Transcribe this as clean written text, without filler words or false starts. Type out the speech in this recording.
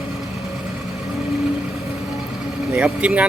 นี่ครับทีมงาน